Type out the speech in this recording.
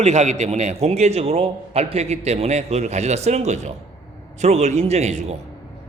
하기 때문에, 공개적으로 발표했기 때문에 그거를 가져다 쓰는 거죠. 서로 그걸 인정해주고.